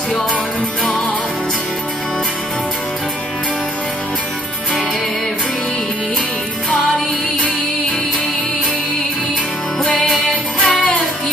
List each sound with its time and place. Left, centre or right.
9.9 s music: centre
10.6 s music: left